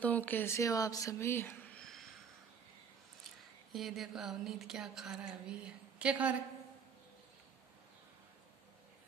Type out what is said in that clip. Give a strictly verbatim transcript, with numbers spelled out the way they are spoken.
तो कैसे हो आप सभी? ये देखो अवनीत क्या खा रहा है अभी, क्या खा रहा है?